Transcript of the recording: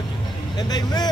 And they live.